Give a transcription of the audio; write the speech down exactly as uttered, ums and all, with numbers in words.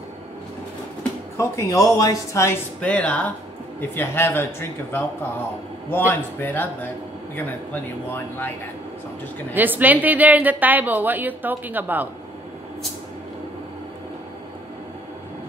Cooking always tastes better if you have a drink of alcohol. Wine's better, but we're going to have plenty of wine later. So I'm just going to There's plenty there in the table. What are you talking about?